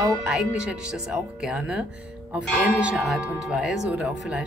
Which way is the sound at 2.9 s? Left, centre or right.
Centre.